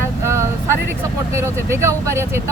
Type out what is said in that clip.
શારીરિક સપોર્ટ કર્યો છે, ભેગા ઊભા રહ્યા છે.